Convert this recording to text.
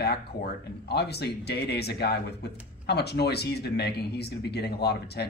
Backcourt, and obviously Dae Dae's a guy with how much noise he's been making, he's going to be getting a lot of attention.